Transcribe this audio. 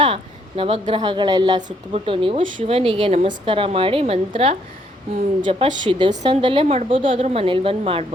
ನವಗ್ರಹಗಳೆಲ್ಲ ಸುತ್ತಬಿಟ್ಟು ನೀವು ಶಿವನಿಗೆ ನಮಸ್ಕಾರ ಮಾಡಿ ಮಂತ್ರ ಜಪ ದೇವಸ್ಥಾನದಲ್ಲೇ ಮಾಡ್ಬೋದು, ಆದರೂ ಮನೇಲಿ ಬಂದು ಮಾಡ್ಬೋದು.